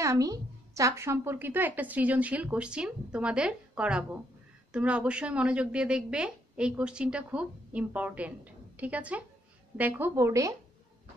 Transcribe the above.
আমি চাপ সম্পর্কিত একটা সৃজনশীল কোশ্চিন তোমাদের করাবো। তোমরা অবশ্যই মনোযোগ দিয়ে দেখবে, এই কোশ্চিনটা খুব ইম্পর্টেন্ট, ঠিক আছে? দেখো বোর্ডে।